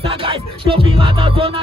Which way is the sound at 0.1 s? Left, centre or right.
Centre.